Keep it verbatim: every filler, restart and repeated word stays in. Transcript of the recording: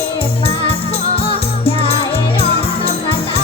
มาขออย่าให้น้องต้อง